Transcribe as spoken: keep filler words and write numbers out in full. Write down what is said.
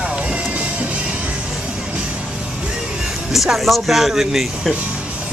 This guy's got low battery. good, isn't he?